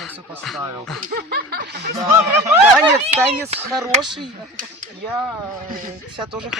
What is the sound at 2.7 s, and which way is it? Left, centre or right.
A man's voice, centre.